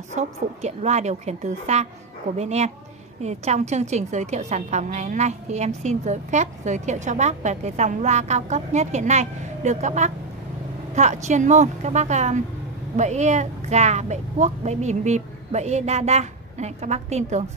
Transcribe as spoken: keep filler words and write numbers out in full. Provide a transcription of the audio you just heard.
Shop phụ kiện loa điều khiển từ xa của bên em. Thì trong chương trình giới thiệu sản phẩm ngày hôm nay thì em xin giới phép giới thiệu cho bác về cái dòng loa cao cấp nhất hiện nay, được các bác thợ chuyên môn, các bác um, bẫy gà, bẫy cuốc, bẫy bìm bịp, bẫy đa đa. Đấy, các bác tin tưởng.